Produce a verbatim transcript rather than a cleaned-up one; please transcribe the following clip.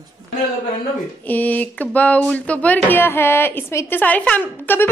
एक बाउल तो भर गया है इसमें इतने सारे फैम कभी।